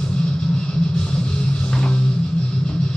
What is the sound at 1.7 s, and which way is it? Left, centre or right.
Music, left.